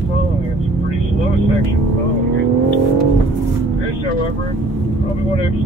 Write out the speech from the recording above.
Following it. It's a pretty slow section following it. This, however, probably won't have